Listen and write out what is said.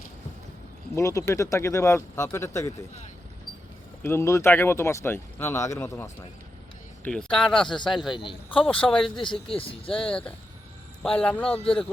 মূলত পেটের তাগিদে বা হ্যাঁ, পেটের তাগিদে। কিন্তু নদীতে আগের মতো মাছ নাই। না না, আগের মতো মাছ নাই। ঠিক আছে। কার্ড আছে, চাইল পাইনি। খবর সবাই দিছে, কেছি যে পাইলাম না। অবজেরে।